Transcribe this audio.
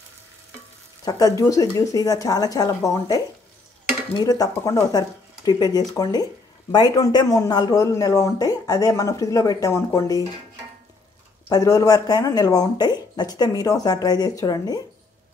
చక్కగా జ్యూసీ జ్యూసీగా చాలా చాలా బాగుంటాయి. మీరు తప్పకుండా ఒకసారి ప్రిపేర్ చేసుకోండి. బయట ఉంటే 3-4 రోజులు నిల్వ ఉంటాయి. అదే మనం ఫ్రిడ్జ్లో పెట్టామనుకోండి 10 రోజుల వరకు అయినా నిల్వ ఉంటాయి. నచ్చితే మీరు ఒకసారి ట్రై చేసి చూడండి.